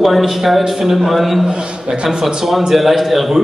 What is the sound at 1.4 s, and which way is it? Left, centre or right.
Speech, right.